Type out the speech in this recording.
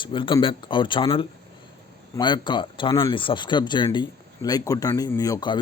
Welcome back our channel. మా యొక్క ఛానల్ని సబ్స్క్రైబ్ చేయండి, లైక్ కొట్టండి. మీ యొక్క.